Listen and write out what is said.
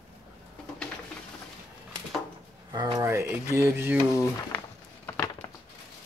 All right, it gives you